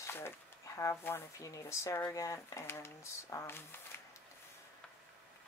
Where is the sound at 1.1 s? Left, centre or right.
Left.